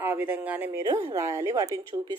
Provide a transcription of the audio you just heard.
ఆ విధంగానే మీరు రాయాలి. వాటిని చూపిస్తూ.